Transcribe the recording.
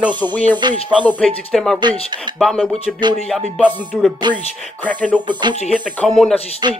So we in reach, follow page, extend my reach. Bombing with your beauty, I be busting through the breach. Cracking open coochie, hit the como, now she sleep.